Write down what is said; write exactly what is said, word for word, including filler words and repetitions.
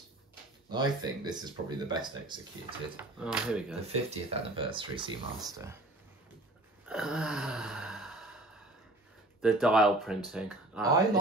I think this is probably the best executed. Oh, here we go. The fiftieth anniversary Seamaster. The dial printing. I